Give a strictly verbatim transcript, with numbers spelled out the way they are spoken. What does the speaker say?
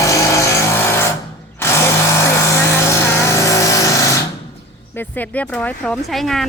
เบ็ดเสร็จนะคะลูกค้า เบ็ดเสร็จเรียบร้อยพร้อมใช้งาน